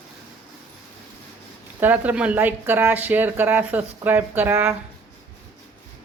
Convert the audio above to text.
चला तर मग लाईक करा, शेअर करा, सबस्क्राईब करा.